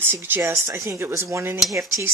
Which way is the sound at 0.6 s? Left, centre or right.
Right.